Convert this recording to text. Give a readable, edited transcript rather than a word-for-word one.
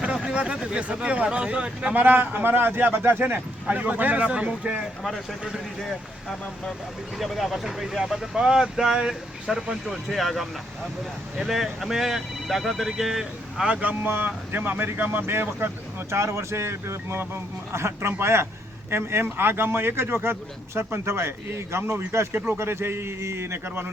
વાત નથી, જે સત્ય વાત છે. અમારા જે આ બધા છે ને, આ યુવક મંડળના પ્રમુખ છે, અમારા સેક્રેટરી છે, બીજા બધા વસંતભાઈ છે, આ બધા બધા સરપંચો છે આ ગામના. એટલે અમે દાખલા તરીકે આ ગામમાં જેમ અમેરિકામાં બે વખત 4 વર્ષે ટ્રમ્પ આવ્યા, એમ એમ આ ગામમાં એક જ વખત સરપંચ થવાય. એ ગામનો વિકાસ કેટલો કરે છે એ એને કરવાનું.